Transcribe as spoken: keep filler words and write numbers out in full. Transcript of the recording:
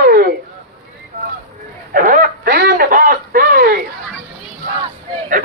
Vote দিন বাঁচতে।